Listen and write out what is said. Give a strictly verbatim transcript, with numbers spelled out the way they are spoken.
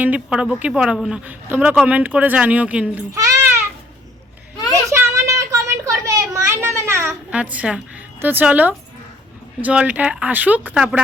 মেহেন্দি পরাবো কি পরাবো না, তোমরা কমেন্ট করে জানিও কিন্তু। হ্যাঁ, বেশি আমার নামে কমেন্ট করবে, মায়ের নামে না। আচ্ছা, তো চলো জলটা আসুক, তারপরে।